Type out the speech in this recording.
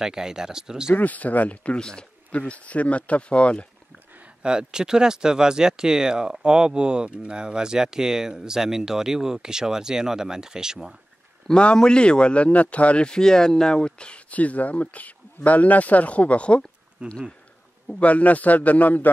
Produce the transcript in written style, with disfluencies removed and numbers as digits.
حیدر است، درسته؟ درسته، بله، درسته. درسته، سه مطب فعاله. چطور است وضعیت آب و وضعیت زمینداری و کشاورزی اینا در منطقه شما؟ معمولی والا، نه تعریفیه نه اوتر چیزه، هموتر بلنه سر خوبه. خوب، بلنه سر در نام.